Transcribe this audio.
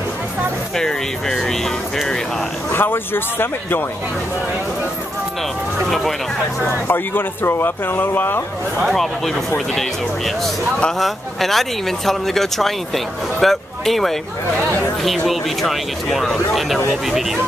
Very, very, very hot. How is your stomach doing? No, no bueno. Are you going to throw up in a little while? Probably before the day's over, yes. Uh-huh. And I didn't even tell him to go try anything. But anyway. He will be trying it tomorrow, and there will be video.